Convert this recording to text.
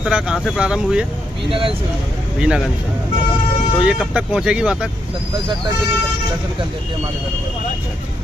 यात्रा कहाँ से प्रारंभ हुई है? बीनागंज से। बीनागंज से। तो ये कब तक पहुँचेगी वहाँ तक? 27-28 दिन दर्शन कर लेते हैं हमारे घर पर।